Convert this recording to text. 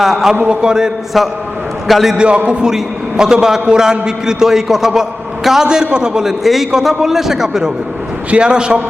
আবু বকরের গালি দেওয়া কুফুরি, অথবা কোরআন বিকৃত, এই কথা কাজের কথা বলেন, এই কথা বললে সে কাফের হবে। শিয়ারা সব।